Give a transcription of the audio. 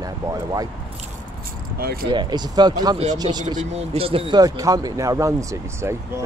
Now, by the way. Okay. Yeah, it's the third company. This is the third company now runs it, you see. Right.